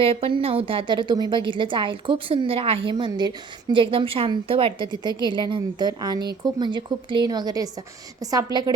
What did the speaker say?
वेळ पण नव्हता, तर तुम्ही बघितलंच आहे. खूप सुंदर आहे मंदिर, म्हणजे एकदम शांत वाटतं तिथं गेल्यानंतर आणि खूप म्हणजे खूप क्लीन वगैरे असतं. तसं आपल्याकडे.